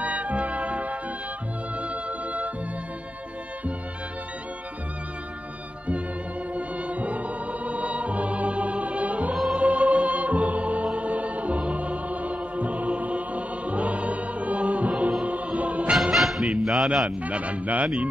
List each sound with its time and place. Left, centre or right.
0.0 s music: right
6.5 s music: right
16.0 s music: centre
17.3 s speech: right